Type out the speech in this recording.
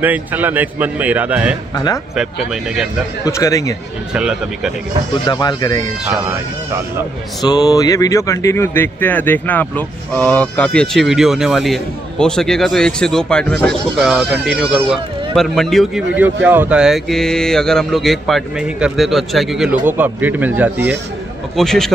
नहीं, इंशाल्लाह next month में इरादा है ना, फेब के महीने के अंदर कुछ करेंगे इंशाल्लाह, तभी करेंगे, कुछ धमाल करेंगे इंशाल्लाह। इंशाल्लाह। सो ये वीडियो कंटिन्यू देखते हैं, देखना आप लोग, काफ़ी अच्छी वीडियो होने वाली है। हो सकेगा तो एक से दो पार्ट में मैं इसको कंटिन्यू करूँगा। पर मंडियों की वीडियो क्या होता है कि अगर हम लोग एक पार्ट में ही कर दे तो अच्छा है, क्योंकि लोगों को अपडेट मिल जाती है। और कोशिश।